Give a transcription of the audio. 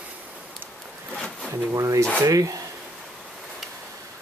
Only one of these will do.